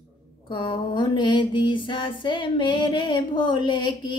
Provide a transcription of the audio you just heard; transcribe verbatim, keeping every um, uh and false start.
कौन दिशा से मेरे भोले की।